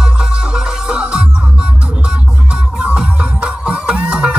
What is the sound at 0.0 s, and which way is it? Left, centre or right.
Music, centre.